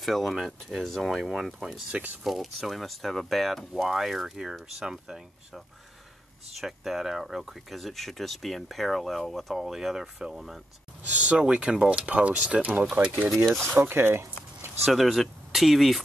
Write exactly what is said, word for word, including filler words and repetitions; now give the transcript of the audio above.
Filament is only one point six volts, so we must have a bad wire here or something. So let's check that out real quick, because it should just be in parallel with all the other filaments. So we can both post it and look like idiots. Okay, so there's a T V.